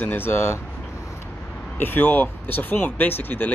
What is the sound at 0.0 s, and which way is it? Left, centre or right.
Speech, left.